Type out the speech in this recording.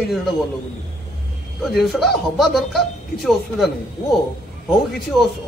ଏଇ ଜିନିଷଟା ଭଲ ବୋଲି। ତ ଜିନିଷଟା ହବା ଦରକାର, କିଛି ଅସୁବିଧା ନାହିଁ। ଓ ହଉ, କିଛି।